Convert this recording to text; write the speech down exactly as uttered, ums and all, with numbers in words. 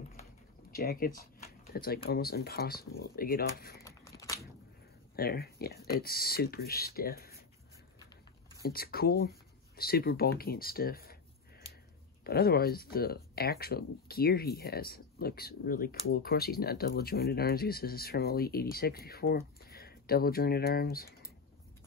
Jackets, that's like almost impossible to get off. There, yeah, it's super stiff. It's cool, super bulky and stiff. But otherwise, the actual gear he has looks really cool. Of course, he's not double jointed arms because this is from Elite eighty-six before. Double jointed arms.